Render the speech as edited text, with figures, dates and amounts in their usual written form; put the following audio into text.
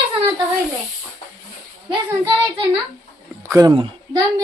बेसन आता होईल, बेसन करायचंय ना? कर मग. दम.